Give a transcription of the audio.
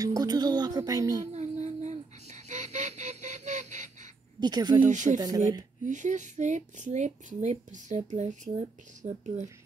Go to the locker by me. Be careful, don't slip in the bed. You should sleep, sleep, sleep, sleep, sleep, sleep, sleep, sleep.